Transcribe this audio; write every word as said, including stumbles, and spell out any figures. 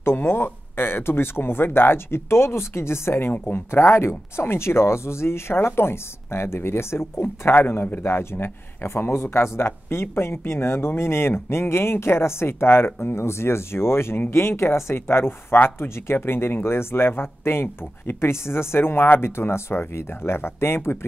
Tomou é, tudo isso como verdade e todos que disserem o contrário são mentirosos e charlatões, né? Deveria ser o contrário, na verdade, né? É o famoso caso da pipa empinando o menino. Ninguém quer aceitar, nos dias de hoje, ninguém quer aceitar o fato de que aprender inglês leva tempo e precisa ser um hábito na sua vida. Leva tempo e precisa